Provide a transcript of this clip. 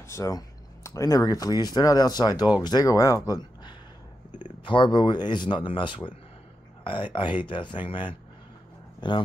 So they never get pleased. They're not outside dogs. They go out, but Parbo is nothing to mess with. I hate that thing, man. You know?